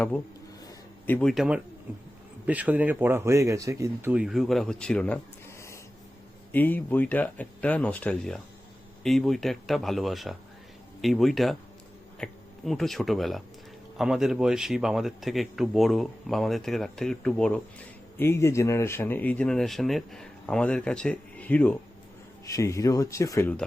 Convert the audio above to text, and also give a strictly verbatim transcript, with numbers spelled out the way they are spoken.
এই বইটা আমার বেশ কদিন আগে পড়া হয়ে গেছে, কিন্তু রিভিউ করা হচ্ছিল না। এই বইটা একটা নস্টালজিয়া, এই বইটা একটা ভালোবাসা, এই বইটা এক মুঠো ছোটোবেলা। আমাদের বয়সী বা আমাদের থেকে একটু বড় বা আমাদের থেকে তার থেকে একটু বড়, এই যে জেনারেশনে, এই জেনারেশনের আমাদের কাছে হিরো, সেই হিরো হচ্ছে ফেলুদা।